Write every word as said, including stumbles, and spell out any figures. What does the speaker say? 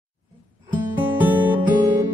(no speech)